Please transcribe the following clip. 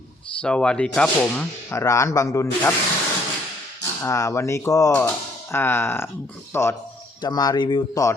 สวัสดีครับผมร้านบังดุลครับ วันนี้ก็ ตอดจะมารีวิวตอด